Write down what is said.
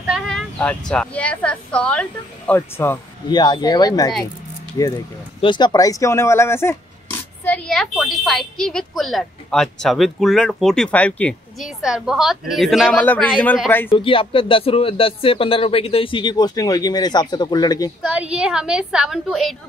है। अच्छा। ये है सर सॉल्ट। अच्छा, ये आ गया है भाई मैगी, ये देखिए। तो इसका प्राइस क्या होने वाला है वैसे? सर ये 45 की विद कुल्हड़। अच्छा, विद कुल्हड़ 45 की। जी सर, बहुत इतना मतलब रीजनेबल प्राइस, क्योंकि आपका 10 से 15 रुपए की तो इसी की कॉस्टिंग होगी मेरे हिसाब से तो कुल्हड़ की। सर ये हमें 7 to 8।